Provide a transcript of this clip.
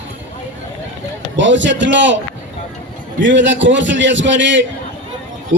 భవిష్యత్తులో వివిధ కోర్సులు చేసుకొని.